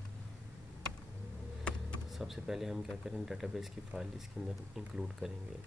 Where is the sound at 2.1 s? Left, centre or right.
Centre.